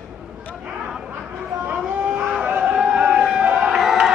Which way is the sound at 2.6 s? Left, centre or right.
Centre.